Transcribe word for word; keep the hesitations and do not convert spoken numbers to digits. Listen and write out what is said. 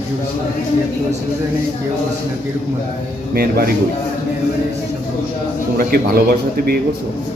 বিয়ে করেছিল যে নেই, কেউ করছি না, এরকম আর কি। মেয়ের বাড়ি কই? মেয়ের বাড়ি হচ্ছে সাবরুম। তোমরা কি ভালোবাসাতে বিয়ে করছো?